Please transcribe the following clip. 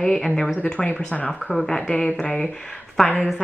And there was like a 20% off code that day that I finally decided.